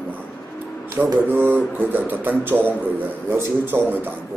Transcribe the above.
所以佢就特登裝佢嘅，有少少裝佢彈弓。